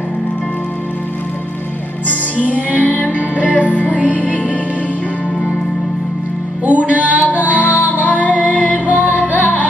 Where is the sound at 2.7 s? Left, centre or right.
Left.